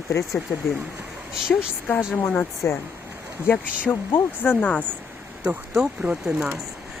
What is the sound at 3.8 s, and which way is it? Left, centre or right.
Speech, left.